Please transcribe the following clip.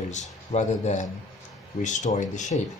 rather than restoring the shape.